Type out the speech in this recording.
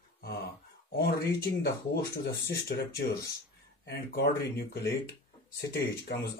On reaching the host, the cyst ruptures and quadrinucleate stage comes